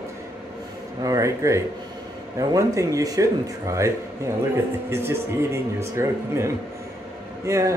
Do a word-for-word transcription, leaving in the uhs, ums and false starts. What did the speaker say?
All right, great. Now, one thing you shouldn't try, yeah, look at, he's just eating, you're stroking him. Yeah.